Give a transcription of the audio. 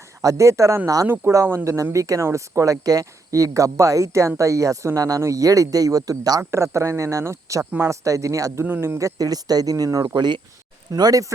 ಅದೇ ಥರ ನಾನು ಕೂಡ ಒಂದು ನಂಬಿಕೆನ ಉಳಿಸ್ಕೊಳ್ಳೋಕ್ಕೆ ಈ ಗಬ್ಬ ಐತೆ ಅಂತ ಈ ಹಸುನ ನಾನು ಹೇಳಿದ್ದೆ. ಇವತ್ತು ಡಾಕ್ಟ್ರ್ ಹತ್ರನೇ ನಾನು ಚೆಕ್ ಮಾಡಿಸ್ತಾ ಇದ್ದೀನಿ, ಅದನ್ನು ನಿಮಗೆ ತಿಳಿಸ್ತಾ ಇದ್ದೀನಿ, ನೋಡ್ಕೊಳ್ಳಿ. ನೋಡಿ.